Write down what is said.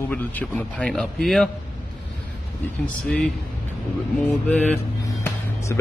A little bit of the chip on the paint up here. You can see a little bit more there. So